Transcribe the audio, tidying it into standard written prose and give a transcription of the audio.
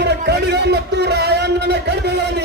ಖಡ್ಗ ಮತ್ತು ರಾಯಣ್ಣನ ಖಡ್ಗಗಳನ್ನು.